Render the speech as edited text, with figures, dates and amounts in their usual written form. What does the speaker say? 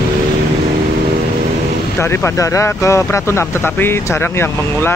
Dari bandara ke Pratunam, tetapi jarang yang